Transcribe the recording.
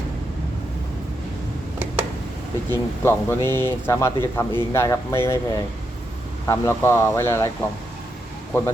จริงๆกล่องตัวนี้สามารถที่จะทำเองได้ครับไม่แพง ทำแล้วก็ไว้หลายๆกล่อง คนมัน